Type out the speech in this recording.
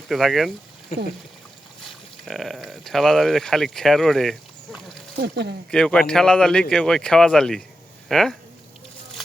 দেখতে থাকেন। ঠেলা জালি খালি খের ওড়ে, কেউ কয় ঠেলা জালি, কেউ কয় খেওয়া জালি। হ্যাঁ।